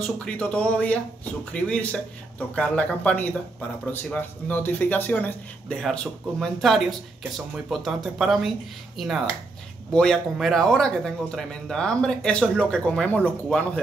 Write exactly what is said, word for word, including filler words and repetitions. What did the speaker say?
Suscrito todavía, suscribirse, tocar la campanita para próximas notificaciones, dejar sus comentarios que son muy importantes para mí. Y nada, voy a comer ahora que tengo tremenda hambre. Eso es lo que comemos los cubanos de